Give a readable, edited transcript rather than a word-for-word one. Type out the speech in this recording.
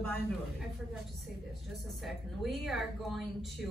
I forgot to say this, just a second. We are going to